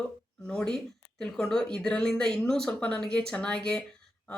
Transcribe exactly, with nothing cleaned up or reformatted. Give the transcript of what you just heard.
ನೋಡಿ ತಿಳ್ಕೊಂಡು ಇದರಲ್ಲಿಂದ ಇನ್ನೂ ಸ್ವಲ್ಪ ನನಗೆ ಚೆನ್ನಾಗಿ.